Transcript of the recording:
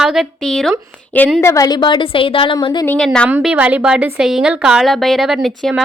தீரும். எந்த வழிபாடு செய்தாலும் வந்து நீங்கள் நம்பி வழிபாடு செய்யுங்கள். காலபைரவர் நிச்சயமாக.